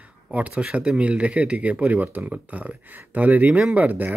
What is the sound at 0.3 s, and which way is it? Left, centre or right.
Speech, right.